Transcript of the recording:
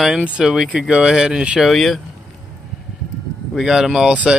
So we could go ahead and show you. We got them all set.